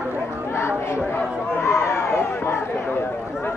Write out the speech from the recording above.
Coach Funk said they were back.